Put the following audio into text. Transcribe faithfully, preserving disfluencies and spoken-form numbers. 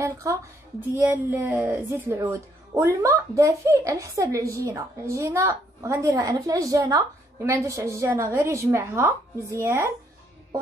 معلقه ديال زيت العود، والماء دافي على حساب العجينة. العجينة غنديرها أنا في العجانه، اللي ما عندوش عجانه غير يجمعها مزيان.